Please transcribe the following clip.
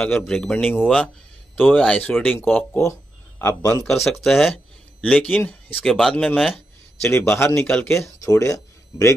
अगर break bending हुआ तो आइसोलेटिंग कॉक को आप बंद कर सकते हैं। लेकिन इसके बाद में मैं चलिए बाहर निकल के थोड़े ब्रेक।